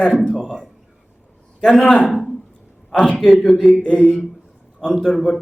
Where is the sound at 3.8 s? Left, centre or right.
Left.